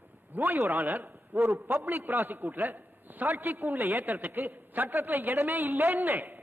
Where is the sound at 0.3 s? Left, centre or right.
Right.